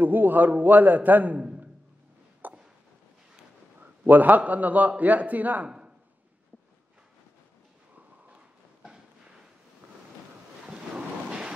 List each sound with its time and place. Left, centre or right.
0.0 s a man's voice: right
2.4 s a sound: right
3.8 s a man's voice: right
10.7 s thunder: centre